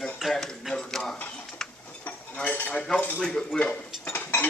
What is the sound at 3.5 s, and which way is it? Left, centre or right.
Stir, centre.